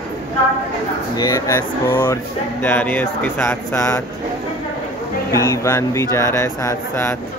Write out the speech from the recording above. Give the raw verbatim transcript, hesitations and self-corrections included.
ये S four जा रही है उसके साथ साथ बी वन भी जा रहा है साथ साथ।